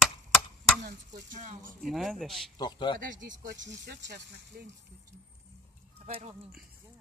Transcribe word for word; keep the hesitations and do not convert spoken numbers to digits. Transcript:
Вон он скотч. Надо ж. Тохта. Подожди, скотч несет, сейчас наклеим скотчем. Давай ровненько сделаем.